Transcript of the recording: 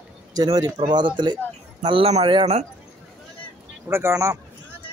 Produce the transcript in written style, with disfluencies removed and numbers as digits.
ജനുവരി പ്രഭാതത്തിൽ നല്ല മഴയാണ്. ഇവിടെ കാണാം.